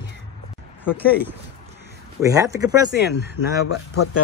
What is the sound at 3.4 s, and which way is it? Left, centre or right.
Speech, left.